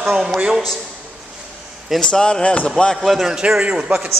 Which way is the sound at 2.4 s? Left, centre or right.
Left.